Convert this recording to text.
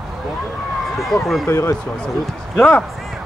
Je sais pas combien de temps il reste, il reste 5 minutes. Viens.